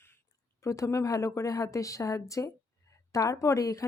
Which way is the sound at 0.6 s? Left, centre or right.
Left.